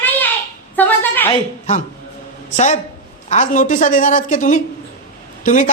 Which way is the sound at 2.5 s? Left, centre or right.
Left.